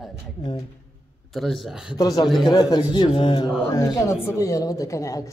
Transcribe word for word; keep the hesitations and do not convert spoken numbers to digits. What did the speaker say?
إيه. ترجع. ترجع الذكريات القديمة. أمي كانت صبية لو كان يعاكس.